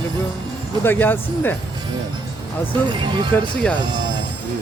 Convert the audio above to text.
Bu da gelsin de asıl yukarısı gelsin.